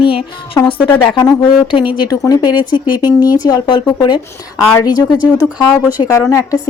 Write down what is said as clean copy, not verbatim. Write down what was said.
নিয়ে সমস্তটা দেখানো হয়ে ওঠেনি, যেটুকুনি পেরেছি ক্লিপিং নিয়েছি অল্প অল্প করে। আর রিজোকে যেহেতু খাওয়াবো সে কারণে একটা